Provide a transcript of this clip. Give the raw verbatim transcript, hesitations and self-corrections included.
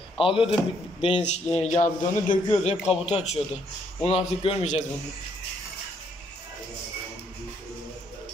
Alıyordu benzin yağ bidonu, döküyordu, hep kaputu açıyordu. Onu artık görmeyeceğiz bunu.